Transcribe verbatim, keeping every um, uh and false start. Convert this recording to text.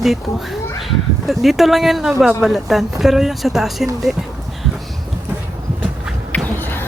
Dito. Dito lang yun nababalatan. Pero yung sa taas hindi.